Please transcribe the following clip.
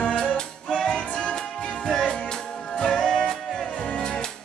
Way to make it fade away.